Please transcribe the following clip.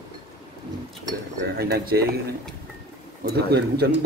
Để anh đang chế cái này. Có thứ quyền cũng chấm.